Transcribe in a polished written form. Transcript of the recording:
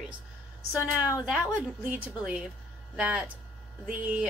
So now that would lead to believe that the